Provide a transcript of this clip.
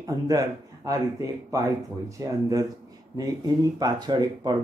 અંદર આ રીતે એક પાઇપ હોય છે અંદર, ને એની પાછળ એક પડદો.